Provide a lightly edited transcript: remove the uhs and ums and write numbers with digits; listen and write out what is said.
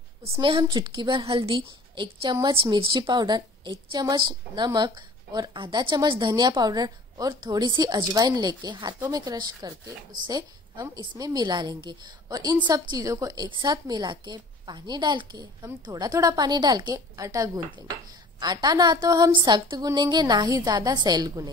उसमें हम चुटकी भर हल्दी, 1 चम्मच मिर्ची पाउडर, 1 चम्मच नमक और आधा चम्मच धनिया पाउडर और थोड़ी सी अजवाइन लेके हाथों में क्रश करके उसे हम इसमें मिला लेंगे। और इन सब चीज़ों को एक साथ मिला के पानी डाल के हम थोड़ा थोड़ा पानी डाल के आटा गूंथ लेंगे। आटा ना तो हम सख्त गूंदेंगे ना ही ज़्यादा सैल गूंदेंगे।